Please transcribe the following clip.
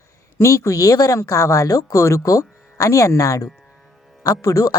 నీకు ఏ వరం కావాలో కోరుకో అని అన్నాడు. అప్పుడు.